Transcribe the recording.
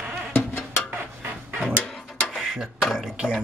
I want to check that again.